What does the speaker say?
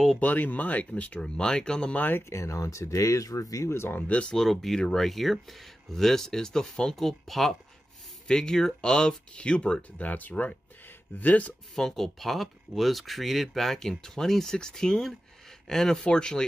Old buddy Mike, Mr. Mike on the mic, and on today's review is on this little beauty right here. This is the Funko Pop figure of Cubert. That's right. This Funko Pop was created back in 2016, and unfortunately